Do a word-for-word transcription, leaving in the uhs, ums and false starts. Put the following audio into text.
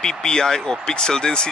P P I or pixel density.